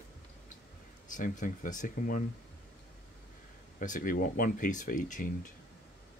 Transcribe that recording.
Same thing for the second one. Basically want one piece for each end.